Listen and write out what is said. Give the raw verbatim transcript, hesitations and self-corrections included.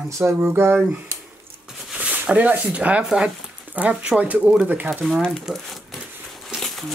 And so we'll go. I did actually, I have had, I have tried to order the catamaran, but.